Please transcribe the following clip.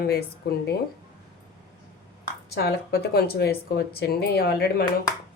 వేసుకోండి. చాలకపోతే కొంచెం వేసుకోవచ్చండి. ఆల్రెడీ మనం